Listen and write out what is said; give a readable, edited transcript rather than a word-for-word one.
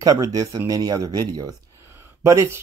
Covered this in many other videos. But it's